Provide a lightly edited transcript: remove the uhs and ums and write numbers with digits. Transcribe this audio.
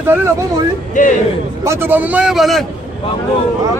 Ezali na bomoi bato bamoma ye banani?